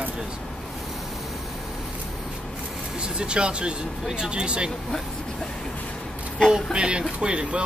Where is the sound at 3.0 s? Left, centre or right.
Right.